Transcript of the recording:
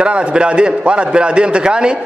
Waan ati biraa deemte kaani.